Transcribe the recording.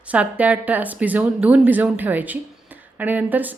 7 ते 8 तास धुवून भिजवून ठेवायची आणि नंतर.